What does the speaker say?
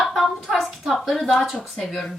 Ben bu tarz kitapları daha çok seviyorum.